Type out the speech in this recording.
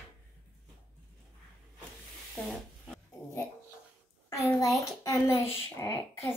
I like Emma's shirt because